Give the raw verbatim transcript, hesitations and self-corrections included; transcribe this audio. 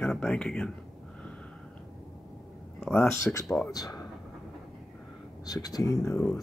Got a bank again. The last six spots. sixteen oh.